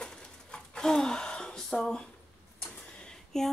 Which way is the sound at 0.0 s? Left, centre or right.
Centre.